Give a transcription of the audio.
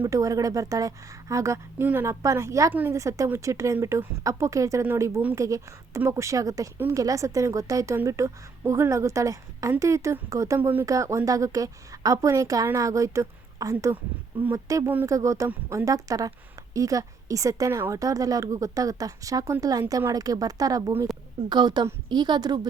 ಅಂದ್ಬಿಟ್ಟು ಹೊರಗಡೆ ಬರ್ತಾಳೆ. ಆಗ ನೀವು ನನ್ನ ಅಪ್ಪನ ಯಾಕೆ ನನ್ನಿಂದ ಸತ್ಯ ಮುಚ್ಚಿಟ್ರಿ ಅಂದ್ಬಿಟ್ಟು ಅಪ್ಪು ಕೇಳ್ತಿರೋದು ನೋಡಿ ಭೂಮಿಕೆಗೆ ತುಂಬ ಖುಷಿಯಾಗುತ್ತೆ. ಇವನಿಗೆಲ್ಲ ಸತ್ಯನೂ ಗೊತ್ತಾಯಿತು ಅಂದ್ಬಿಟ್ಟು ಮುಗುಳು ನಗುತ್ತಾಳೆ. ಅಂತೂ ಇತ್ತು ಗೌತಮ್ ಭೂಮಿಕಾ ಒಂದಾಗೋಕ್ಕೆ ಅಪ್ಪುನೇ ಕಾರಣ ಆಗೋಯ್ತು. ಅಂತೂ ಮತ್ತೆ ಭೂಮಿಕಾ ಗೌತಮ್ ಒಂದಾಗ್ತಾರ? ಈಗ ಈ ಸತ್ಯನ ಒಟ್ಟಾರ್ದೆಲ್ಲರಿಗೂ ಗೊತ್ತಾಗುತ್ತಾ? ಶಾಕುಂತಲ ಅಂತ್ಯ ಮಾಡೋಕ್ಕೆ ಬರ್ತಾರಾ ಭೂಮಿಕಾ ಗೌತಮ್? ಈಗಾದರೂ.